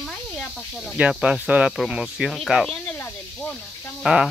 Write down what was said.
Mayo ya pasó la Ya pasó la promoción. Ahorita viene la del bono. Estamos